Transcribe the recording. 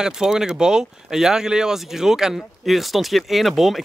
Het volgende gebouw. Een jaar geleden was ik hier ook en hier stond geen ene boom. Ik